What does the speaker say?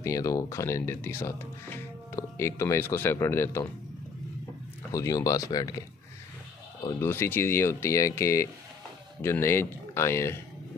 हैं तो वो खाने नहीं देती साथ। तो एक तो मैं इसको सेपरेट देता हूँ खुद यूँ पास बैठ के, और दूसरी चीज़ ये होती है कि जो नए आए हैं।